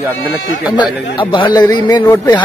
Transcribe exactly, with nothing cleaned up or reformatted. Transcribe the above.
अंदर लगती थी, अंदर अब बाहर लग रही मेन रोड पे।